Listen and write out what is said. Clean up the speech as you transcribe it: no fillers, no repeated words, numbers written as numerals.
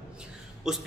उस।